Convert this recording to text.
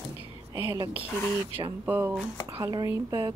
A Hello Kitty jumbo coloring book.